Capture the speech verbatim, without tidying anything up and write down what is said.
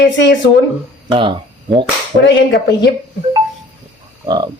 สี่ศูนย์ อ่าหก ผู้ใดเห็นกับไปหยิบ อ่า